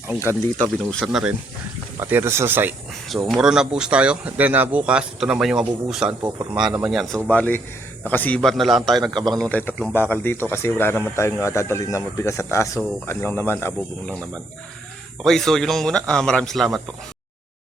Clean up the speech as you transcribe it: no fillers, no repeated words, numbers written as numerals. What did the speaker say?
Hanggang dito binuhusan na rin. Pati rin sa site. So muro na buhos tayo. Then bukas, ito naman yung mabubuhusan, popormahan naman yan. So bali, nakasibat na lang tayo, nag-abang lang tayo tatlong bakal dito kasi wala naman tayong dadalhin na mabigat sa taas. So ano lang naman, abubong lang naman. Okay, so yun lang muna. Maraming salamat po.